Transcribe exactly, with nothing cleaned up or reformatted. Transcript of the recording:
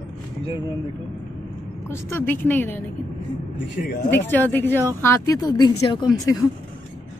इधर मैम देखो। कुछ तो दिख नहीं रहा लेकिन। दिखेगा। दिख जाओ, दिख जाओ, हाथी तो दिख जाओ कम से कम।